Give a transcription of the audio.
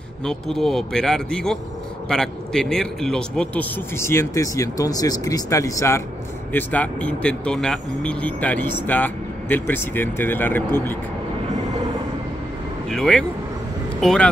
No pudo operar, digo, para tener los votos suficientes y entonces cristalizar esta intentona militarista del presidente de la República. Luego, horas